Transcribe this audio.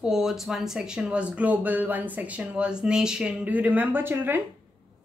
Sports, one section was global, one section was nation. Do you remember, children?